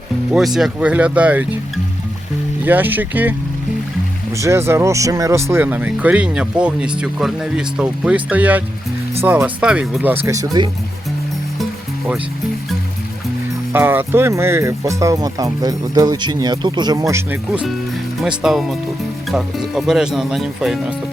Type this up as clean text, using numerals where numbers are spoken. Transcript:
Ось як виглядають ящики вже заросшими рослинами. Коріння повністю, корневі стовпи стоять. Слава, став їх, будь ласка, сюди. Ось. А той ми поставимо там, вдалечині. А тут уже мощний куст ми ставимо тут. Так, обережно на німфей не наступай.